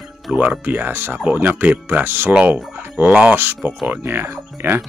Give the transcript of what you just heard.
Luar biasa, pokoknya bebas, slow, los pokoknya ya.